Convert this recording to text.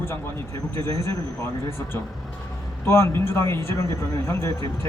장관이 대북 제재 해제를 요구하기도 했었죠. 또한 민주당의 이재명 대표는 현재.